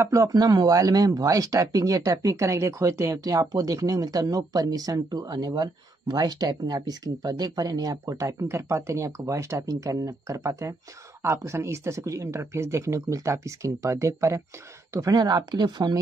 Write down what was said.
आप लोग अपना मोबाइल में वॉइस टाइपिंग या टाइपिंग करने के लिए खोजते हैं तो आपको देखने को मिलता है no permission to enable voice typing। आप स्क्रीन पर देख पा रहे हैं, नहीं आपको टाइपिंग कर पाते नहीं आपको वॉइस टाइपिंग कर पाते हैं। आपके सामने इस तरह से कुछ इंटरफेस देखने को मिलता है, आप स्क्रीन पर देख पा रहे हैं। तो फ्रेंड आपके लिए फ़ोन में।